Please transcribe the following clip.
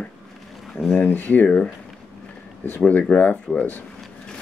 And then here is where the graft was.